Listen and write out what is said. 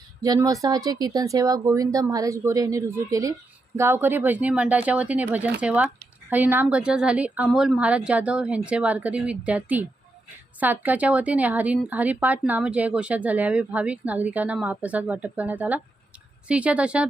जन्मोत्सवाचे कीर्तन सेवा गोविंद महाराज गोरे यांनी रुजू केली. गावकरी भजनी मंडळाच्या वतीने भजन सेवा, हरिनाम गजर झाली. अमोल महाराज जाधव यांचे वारकरी विद्यार्थी सातकाच्या वतीने हरिपाठ नाम जयघोषात झाले. यावेळी भाविक नागरिकांना महाप्रसाद वाटप करण्यात आला. श्रीच्या दर्शन.